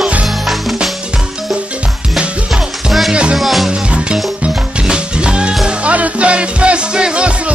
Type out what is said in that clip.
All the 31st Street Hustlers.